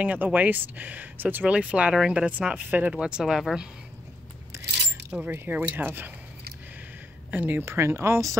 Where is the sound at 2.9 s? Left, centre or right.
Centre.